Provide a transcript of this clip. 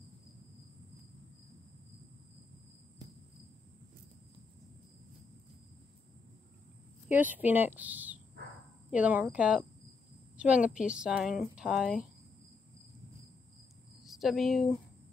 Here's Phoenix, yellow Morpher Cat. He's wearing a peace sign tie. W.